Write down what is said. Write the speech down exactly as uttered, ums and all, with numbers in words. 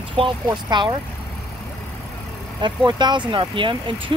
twelve horsepower at four thousand R P M and two.